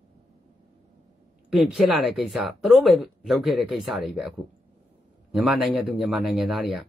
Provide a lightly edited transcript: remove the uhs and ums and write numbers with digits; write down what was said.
ပြင်ဖြစ်လာတဲ့ကိစ္စ သူတို့ပဲလုပ်ခဲ့တဲ့ကိစ္စတွေပဲ။ အခု မြန်မာနိုင်ငံသူ မြန်မာနိုင်ငံသားတွေက